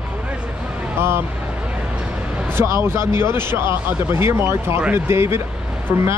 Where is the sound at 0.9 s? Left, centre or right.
Right.